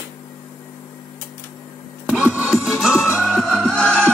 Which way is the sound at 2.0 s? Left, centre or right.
Centre.